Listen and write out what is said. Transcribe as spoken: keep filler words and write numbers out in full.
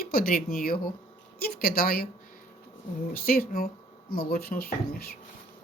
І подрібнюю його. І вкидаю в сирну молочну суміш.